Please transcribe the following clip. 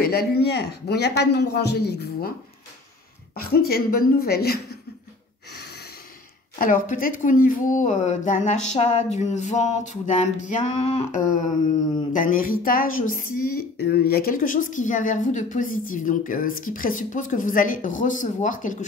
Et la lumière. Bon, il n'y a pas de nombre angélique, vous. Hein. Par contre, il y a une bonne nouvelle. Alors, peut-être qu'au niveau d'un achat, d'une vente ou d'un bien, d'un héritage aussi, il y a quelque chose qui vient vers vous de positif. Donc, ce qui présuppose que vous allez recevoir quelque